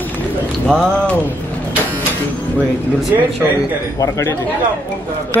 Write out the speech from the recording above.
Wow. Wait, we'll show it. Warkade.